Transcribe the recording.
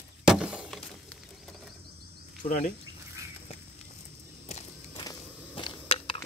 చూడండి.